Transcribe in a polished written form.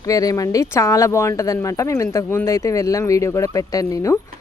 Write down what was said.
Aquarium అండి, చాలా బాగుంటుంది అనమాట. మేము ఇంతకు ముందు అయితే వెళ్ళాం, వీడియో కూడా పెట్టాను నేను.